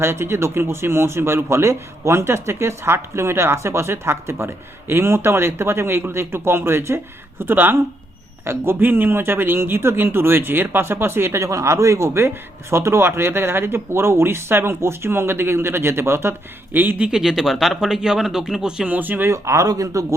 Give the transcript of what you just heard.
যাচ্ছে যে দক্ষিণ পশ্চিম মৌসুমী বায়ুর ফলে 50 থেকে 60 কিলোমিটার আশেপাশে থাকতে পারে। এই মুহূর্তে আমরা দেখতে পাচ্ছি এবং এইগুলোতে একটু কম রয়েছে। সুতরাং গভীর নিম্নচাপের ইঙ্গিতও কিন্তু রয়েছে। এর পাশাপাশি এটা যখন আরও এগোবে 17, 18, এটাকে দেখা যাচ্ছে পুরো উড়িষ্যা এবং পশ্চিমবঙ্গের দিকে কিন্তু এটা যেতে পারে, অর্থাৎ এই দিকে যেতে পারে। তার ফলে কী হবে না, দক্ষিণ পশ্চিম মৌসুমী বায়ু আরও কিন্তু